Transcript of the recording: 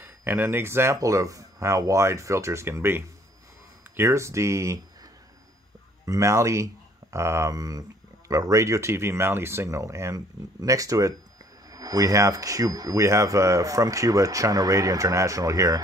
And an example of how wide filters can be. Here's the Mali, Radio TV Mali signal, and next to it we have from Cuba China Radio International here.